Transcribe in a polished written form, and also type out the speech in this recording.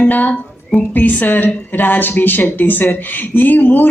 ಅಣ್ಣ, Uppi sir, Raj B Shetty sir, ಈ ಮೂರು.